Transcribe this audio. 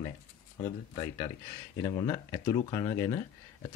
නෑ. හොඳද? රයිට් හරි. එහෙනම් ඔන්න ඇතුළු කන ගැන.